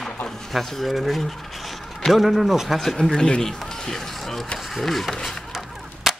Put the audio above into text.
Pass it right underneath. No, no, no, no. Pass it underneath. Underneath here. Okay. There you go.